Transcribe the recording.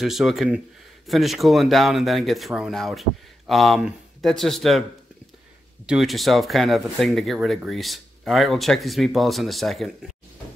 So it can finish cooling down and then get thrown out. That's just a do-it-yourself kind of a thing to get rid of grease. All right, we'll check these meatballs in a second.